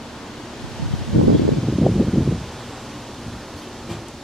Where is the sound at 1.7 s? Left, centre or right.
Centre.